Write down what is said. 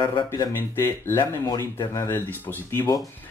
Rápidamente la memoria interna del dispositivo.